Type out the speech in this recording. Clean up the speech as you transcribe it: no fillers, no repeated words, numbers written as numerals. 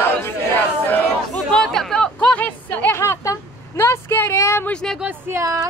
O ponto, correção, errata. Nós queremos negociar.